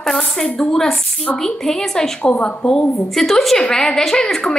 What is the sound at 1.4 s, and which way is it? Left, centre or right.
Speech, centre.